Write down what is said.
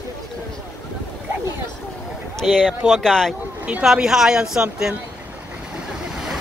Yeah, poor guy. He's probably high on something.